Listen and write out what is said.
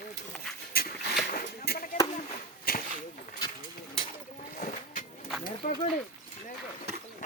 నేర్పకండి.